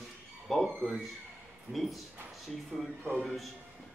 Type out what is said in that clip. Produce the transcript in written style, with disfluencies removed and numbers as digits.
Bulk goods, meats, seafood, produce,